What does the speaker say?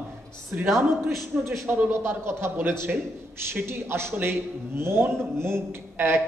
শ্রীরামকৃষ্ণ যে সরলতার কথা বলেছেন সেটি আসলে মন মুখ এক।